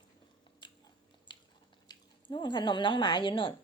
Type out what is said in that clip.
นู่นขนมน้องหมาอยู่นู่น